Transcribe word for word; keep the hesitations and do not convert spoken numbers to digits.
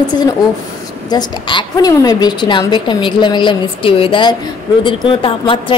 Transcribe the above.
হচ্ছে যেন ওফ, জাস্ট এখনই মনে হয় বৃষ্টি নামবে। একটা মেঘলা মেঘলা মিষ্টি ওয়েদার, রোদের কোনো তাপমাত্রা।